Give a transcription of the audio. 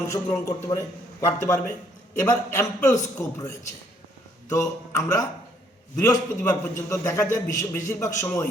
অংশগ্রহণ করতে পারবে। এবার অ্যাম্পল স্কোপ রয়েছে। তো আমরা বৃহস্পতিবার পর্যন্ত দেখা যায় বেশিরভাগ সময়।